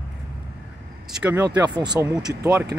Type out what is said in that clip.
Este caminhão tem a função multitorque, né?